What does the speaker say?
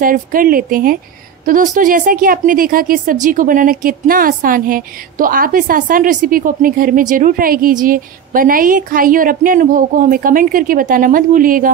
सर्व कर लेते हैं। तो दोस्तों, जैसा कि आपने देखा कि इस सब्जी को बनाना कितना आसान है, तो आप इस आसान रेसिपी को अपने घर में ज़रूर ट्राई कीजिए, बनाइए, खाइए और अपने अनुभव को हमें कमेंट करके बताना मत भूलिएगा।